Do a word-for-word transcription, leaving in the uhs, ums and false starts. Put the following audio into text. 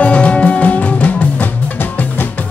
(no speech)